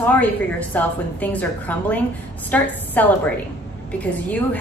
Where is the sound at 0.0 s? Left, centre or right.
Centre.